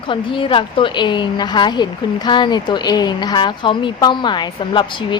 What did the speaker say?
คนที่รักตัวเองนะคะ เห็นคุณค่าในตัวเองนะคะ เขามีเป้าหมายสำหรับชีวิต